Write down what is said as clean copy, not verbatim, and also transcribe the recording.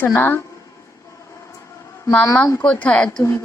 সোনা? মাম্মাম কোথায় আর তুমি?